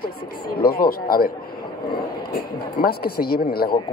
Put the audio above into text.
Los dos. A ver, más que se lleven el agua.